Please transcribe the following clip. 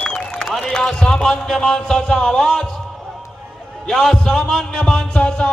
आणि या सामान्य माणसाचा आवाज, या सामान्य माणसाचा.